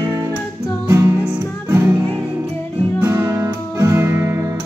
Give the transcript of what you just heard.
The dawn, let's Marvin getting on.